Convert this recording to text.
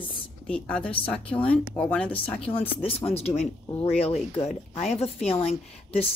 The other succulent, or one of the succulents, this one's doing really good. I have a feeling this